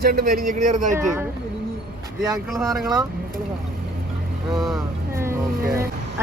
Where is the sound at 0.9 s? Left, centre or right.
Centre.